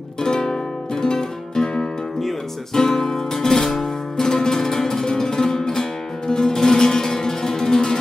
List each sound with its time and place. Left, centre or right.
0.2 s music: centre
2.7 s music: centre